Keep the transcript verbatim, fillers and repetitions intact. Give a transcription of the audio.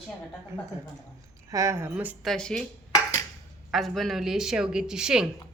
हा हा मस्त अशी आज बनवली शेवग्याची शेंग.